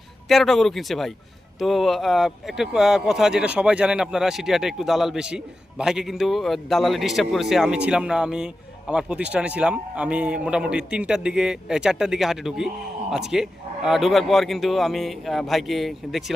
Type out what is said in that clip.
13টা গরু কিনছে ভাই। তো একটা কথা যেটা সবাই জানেন আপনারা, সিটিহাটে একটু দালাল বেশি। ভাইকে কিন্তু দালালে ডিস্টার্ব করেছে। আমি ছিলাম না, আমি আমার প্রতিষ্ঠানে ছিলাম। আমি মোটামুটি 3টার দিকে 4টার দিকে হাটে ঢুকি আজকে। ঢোকার পর কিন্তু আমি ভাইকে দেখছিলাম।